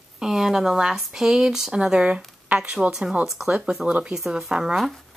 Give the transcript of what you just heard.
And on the last page, another actual Tim Holtz clip with a little piece of ephemera.